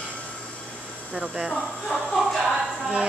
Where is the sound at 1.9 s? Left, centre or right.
Centre.